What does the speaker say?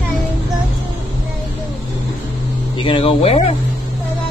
You're gonna go where?